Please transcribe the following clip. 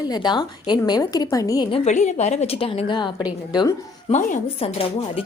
தான் என் மெமக்கிரி பண்ணி என்ன வெளியில வர வச்சுட்டானுங்க அப்படின்னதும் மாயாவும் சந்திராவும்.